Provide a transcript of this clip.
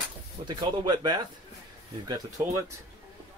What they call the wet bath. You've got the toilet.